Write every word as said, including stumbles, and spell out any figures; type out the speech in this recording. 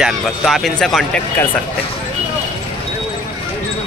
जानवर, तो आप इनसे कांटेक्ट कर सकते हैं।